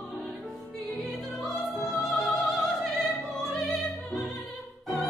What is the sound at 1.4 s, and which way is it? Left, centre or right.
Opera, centre.